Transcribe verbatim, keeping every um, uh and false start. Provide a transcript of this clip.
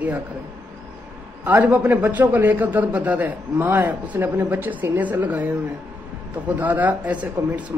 किया करें। आज वो अपने बच्चों को लेकर दर बदर है, माँ है, उसने अपने बच्चे सीने से लगाए हुए हैं, तो खुदारा ऐसे कमेंट्स।